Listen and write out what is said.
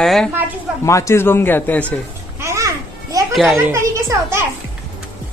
है माचिस बम कहते हैं इसे, है ना? ये कुछ अलग तरीके से होता है।